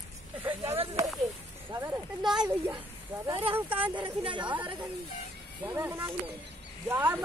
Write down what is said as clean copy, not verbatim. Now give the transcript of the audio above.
नहीं भैया, अरे हम कान धरे ना जाओ तारे कहीं। नहीं, नहीं। जा।